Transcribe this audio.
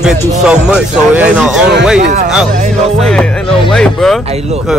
Been through so much, so it ain't no only way is out. You know what I'm saying? Ain't no way, bro. Hey, look.